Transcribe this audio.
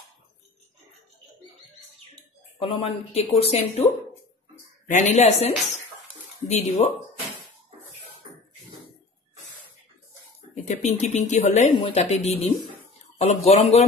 অলপমান কেকৰ চেণ্টটো vanilla essence দি দিব। এতিয়া পিংকি পিংকি হ'লে মই তাতে দি দিম। অলপ গৰম গৰম।